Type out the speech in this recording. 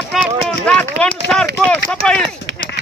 आफ्नो जातको अनुसारको सबै।